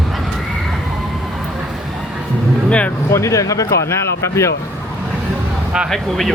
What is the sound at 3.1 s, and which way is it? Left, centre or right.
Speech, left.